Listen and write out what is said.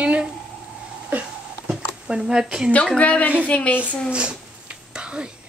When Webkinz Don't grab anything, Mason. Fine.